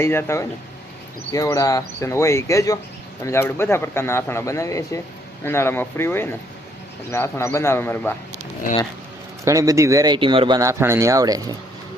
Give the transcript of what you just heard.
જતા હોય ને કેવડા છે હોય એ કહેજો તમે. આપણે બધા પ્રકારના આથણા બનાવીએ છીએ. ઉનાળામાં ફ્રી હોય ને એટલે આથણા બનાવે મારા બા. ઘણી બધી વેરાયટી મારા બાના આથણાની આવડે છે.